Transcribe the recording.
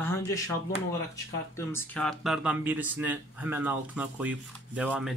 Daha önce şablon olarak çıkarttığımız kağıtlardan birisini hemen altına koyup devam edelim.